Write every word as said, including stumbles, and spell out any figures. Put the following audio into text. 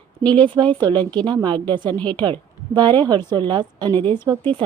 નિલેશભાઈ સોલંકીના માર્ગદર્શન હેઠળ ભારે હર્ષોલ્લાસ અને દેશભક્તિ.